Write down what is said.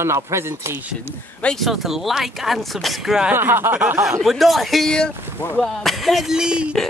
On our presentation, make sure to like and subscribe. We're not here. We're Medley.